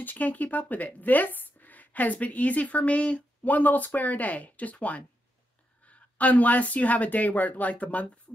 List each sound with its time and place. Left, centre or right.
0.0 s speech: left